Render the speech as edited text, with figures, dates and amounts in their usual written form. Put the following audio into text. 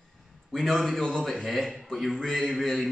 We know that you'll love it here, but you really, really